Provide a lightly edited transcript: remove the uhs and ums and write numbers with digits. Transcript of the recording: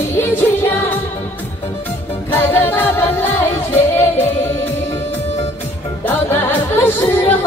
一起呀，开个大门来接你，到那个时候。